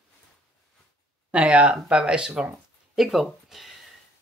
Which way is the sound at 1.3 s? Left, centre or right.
Right.